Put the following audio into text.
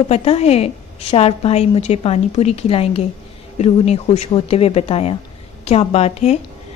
पता है शार्फ भाई मुझे पानी पूरी खिलाएंगे, रूह ने खुश होते हुए बताया। क्या बात है।